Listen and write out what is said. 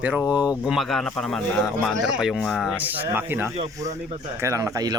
Pero gumagana pa naman, umaandar pa yung makina. Kaya lang nakailaw.